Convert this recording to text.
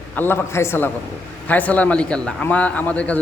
আল্লাহ পাক ফায়সালা করবো, ফায়সালার মালিক আল্লাহ। আমাদের কাছে।